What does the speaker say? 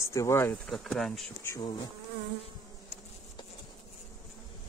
Остывают, как раньше пчелы.